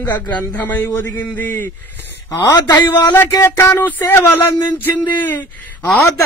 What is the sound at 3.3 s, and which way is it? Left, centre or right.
Speech, left.